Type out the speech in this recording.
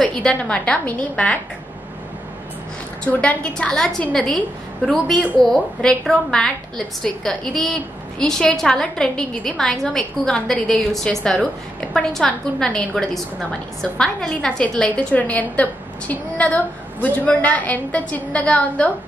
ఇదన్నమాట mini Mac. చూడడానికి చాలా చిన్నది, Ruby O retro matte lipstick. ఇది ఈ షేడ్ చాలా ట్రెండింగ్, ఇది మాక్సిమం ఎక్కువగా అందరు ఇదే యూజ్ చేస్తారు. ఎప్పటి నుంచో అనుకుంటున్నాను నేను కూడా తీసుకుందామని. సో ఫైనలీ నా చేతిలో అయితే చూడండి ఎంత చిన్నదో, బుజ్జుముండ ఎంత చిన్నగా ఉందో.